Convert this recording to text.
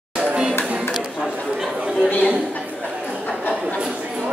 Vivian.